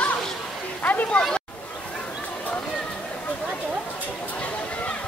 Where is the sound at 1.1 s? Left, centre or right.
Centre.